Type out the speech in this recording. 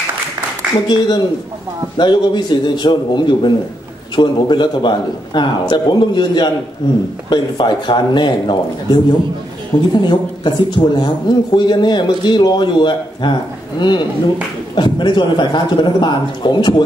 เมื่อกี้ท่าน นายกอภิสิทธิ์ชวนผมอยู่เป็นชวนผมเป็นรัฐบาลอยู่แต่ผมต้องยืนยัน เป็นฝ่ายค้านแน่นอน เดี๋ยวเมื่อกี้ท่านนายกกระซิบชวนแล้ว คุยกันแน่เมื่อกี้รออยู่อะ ฮะ ไม่ได้ชวนเป็นฝ่ายค้านชวนเป็นรัฐบาล ผมชวน